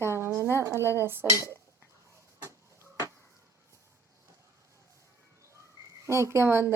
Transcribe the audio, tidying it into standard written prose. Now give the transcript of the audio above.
കാണാൻ തന്നെ നല്ല രസമുണ്ട്. എനിക്ക്.